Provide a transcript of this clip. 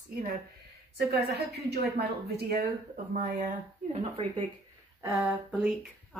You know. So guys, I hope you enjoyed my little video of my, you know, not very big Belleek.